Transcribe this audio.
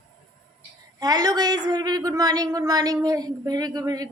Hello guys, very very good morning, good morning, very very.